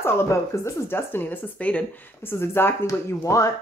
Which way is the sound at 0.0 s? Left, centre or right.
Left.